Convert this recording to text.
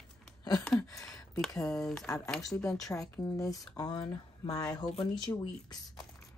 Because I've actually been tracking this on my Hobonichi Weeks.